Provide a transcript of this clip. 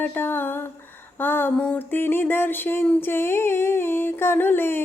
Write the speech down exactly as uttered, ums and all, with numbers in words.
ఆ మూర్తిని దర్శించే కనులే.